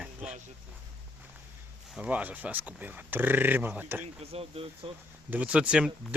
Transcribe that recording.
Важити. Важа фес кобила. Три мала, три. Він казав 900. 907.